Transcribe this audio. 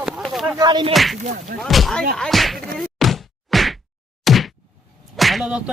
गाड़ी में। हेलो दोस्तों।